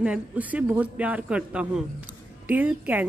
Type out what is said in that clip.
मैं उससे बहुत प्यार करता हूँ। Till can.